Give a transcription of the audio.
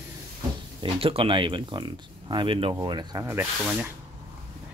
Hình thức con này vẫn còn hai bên đầu hồi là khá là đẹp các bác nhé.